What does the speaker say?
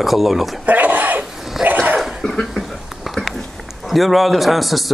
Dear brothers and sisters,